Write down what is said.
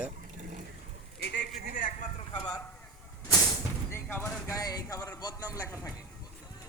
এটাই পৃথিবীর একমাত্র খাবার যেই খাবারের গায়ে এই খাবারের বদনাম লেখা থাকে।